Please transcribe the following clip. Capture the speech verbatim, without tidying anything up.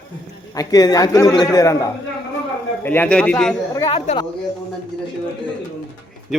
അനക്ക് ഞങ്ങൾക്കൊന്ന് ഉപദേശം തരാണ്ടാ കല്യാണത്തെ പറ്റിയിട്ട്. അഞ്ച് ലക്ഷം. ഇജ്ജ്.